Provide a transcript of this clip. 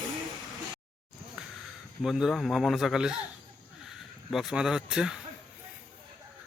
বন্ধুরা, মা মনসা কালীর বক্স বাঁধা হচ্ছে।